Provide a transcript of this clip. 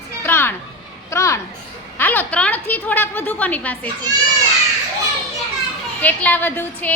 ત્રણ. ત્રણ. હાલો, ત્રણથી થોડાક વધુ કોની પાસે છે? કેટલા વધુ છે?